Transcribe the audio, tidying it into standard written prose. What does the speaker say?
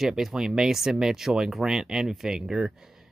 Between Mason Mitchell and Grant Enfinger.